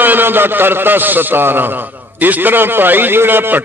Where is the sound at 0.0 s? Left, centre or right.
Right.